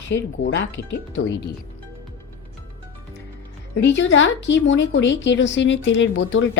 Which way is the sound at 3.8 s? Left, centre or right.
Left.